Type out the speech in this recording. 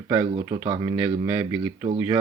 Süper Loto tahminlerime birlikte olacağım.